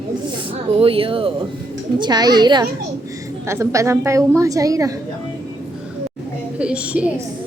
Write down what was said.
Oh yo. Ni cair lah. Tak sempat sampai rumah, cair dah. Hershey's.